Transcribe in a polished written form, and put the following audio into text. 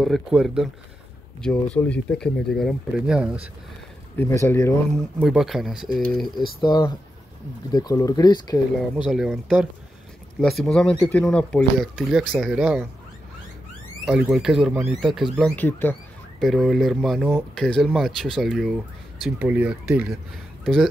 Recuerdan, yo solicité que me llegaran preñadas y me salieron muy bacanas. Esta de color gris, que la vamos a levantar, lastimosamente tiene una polidactilia exagerada, al igual que su hermanita, que es blanquita, pero el hermano, que es el macho, salió sin polidactilia. Entonces